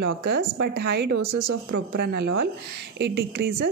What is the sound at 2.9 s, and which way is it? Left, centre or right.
Speech, right.